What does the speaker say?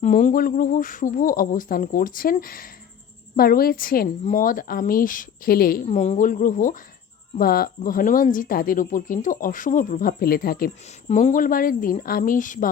মঙ্গল গ্রহ শুভ অবস্থান করছেন বা রয়েছেন। মদ আমিষ খেলে মঙ্গল গ্রহ বা হনুমানজি তাদের ওপর কিন্তু অশুভ প্রভাব ফেলে থাকে। মঙ্গলবারের দিন আমিষ বা